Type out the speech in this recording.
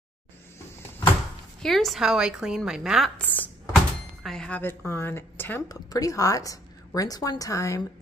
Here's how I clean my mats. I have it on temp, pretty hot, rinse one time.